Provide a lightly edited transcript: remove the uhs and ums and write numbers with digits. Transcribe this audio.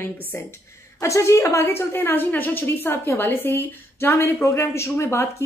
9%। अच्छा जी, अब आगे चलते हैं नाज़रीन, अरशद शरीफ साहब के हवाले से ही, जहां मैंने प्रोग्राम के शुरू में बात की।